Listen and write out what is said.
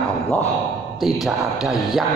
Allah tidak ada yang